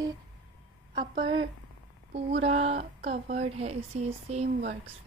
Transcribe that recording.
अपर पूरा कवर्ड है इसी सेम वर्क से।